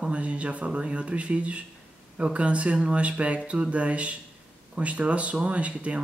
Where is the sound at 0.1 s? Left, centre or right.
Right.